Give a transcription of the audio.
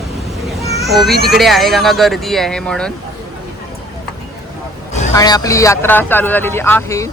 ओवी तिकडे आहे, कारण का गर्दी आहे म्हणून. आणि आपली यात्रा चालू झालेली आहे.